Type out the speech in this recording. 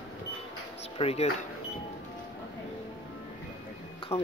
It's pretty good. Can't